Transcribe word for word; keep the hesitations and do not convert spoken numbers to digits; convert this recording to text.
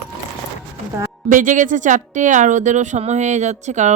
বেজে গেছে চারটে, আর ওদেরও সময় হয়ে যাচ্ছে, কারণ।